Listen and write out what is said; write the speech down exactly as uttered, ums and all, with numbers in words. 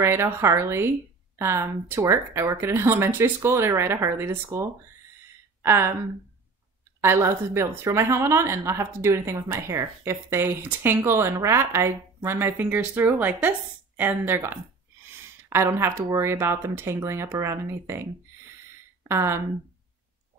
Ride a Harley um, to work. I work at an elementary school and I ride a Harley to school. Um, I love to be able to throw my helmet on and not have to do anything with my hair. If they tangle and rat, I run my fingers through like this and they're gone. I don't have to worry about them tangling up around anything. Um,